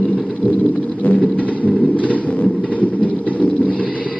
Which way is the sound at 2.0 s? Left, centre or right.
Left.